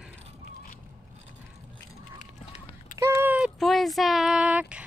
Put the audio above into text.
Good boy, Zach.